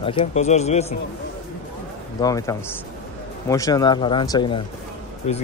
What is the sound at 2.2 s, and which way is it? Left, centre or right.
Speech, centre.